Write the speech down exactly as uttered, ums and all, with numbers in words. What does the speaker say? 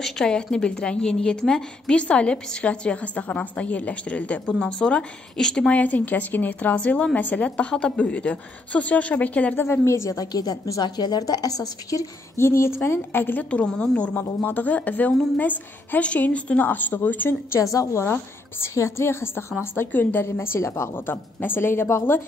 Şikayətini bildirən yeniyetmə bir saylı psixiatriya xəstəxanasına yerləşdirildi. Bundan sonra ictimaiyyətin kəskin etirazı ilə məsələ daha da böyüdü. Sosial şəbəkələrdə və mediada gedən müzakirələrdə əsas fikir yeniyetmənin əqli durumunun normal olmadığı və onun məhz hər şeyin üstünü açdığı üçün cəza olaraq psixiatriya xəstəxanasına göndərilməsi ilə bağlıdır. Məsələ ilə bağlı.